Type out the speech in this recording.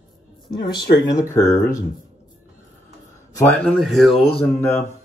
You know, straightening the curves and flattening the hills and